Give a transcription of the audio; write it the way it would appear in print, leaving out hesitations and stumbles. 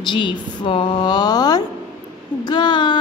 G for gun.